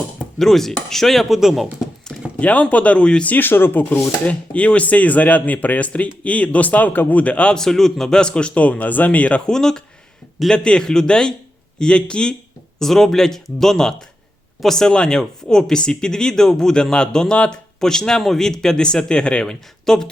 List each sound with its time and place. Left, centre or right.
0.3 s speech: centre
2.4 s speech: left
3.2 s speech: left
4.3 s speech: left
7.5 s speech: centre; by 9.4 s left
9.5 s speech: centre
12.8 s speech: centre